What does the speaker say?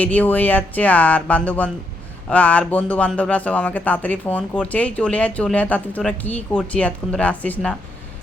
দেরি হয়ে যাচ্ছে। আর বন্ধু বান্ধবরা সব আমাকে তাড়াতাড়ি ফোন করছে, এই চলে আয় চলে আয় তাড়াতাড়ি, তোরা কী করছিস এতক্ষণ ধরে আসছিস না।